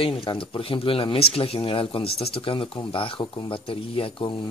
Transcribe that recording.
Por ejemplo, en la mezcla general, cuando estás tocando con bajo, con batería, con